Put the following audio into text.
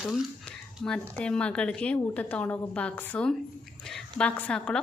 ಮತ್ತು ಮಗಳಿಗೆ ಊಟ ತೊಗೊಂಡೋಗೋ ಬಾಕ್ಸ್ ಹಾಕೊಳ್ಳೋ.